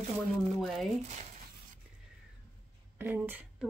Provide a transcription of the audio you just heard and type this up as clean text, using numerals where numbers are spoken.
The one on the way, and the